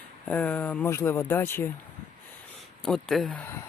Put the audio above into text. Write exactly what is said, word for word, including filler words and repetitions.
Е, можливо, дачі. От е,